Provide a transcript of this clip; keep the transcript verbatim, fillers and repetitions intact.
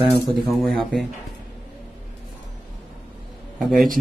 मैं आपको दिखाऊंगा यहाँ पे। अब एच।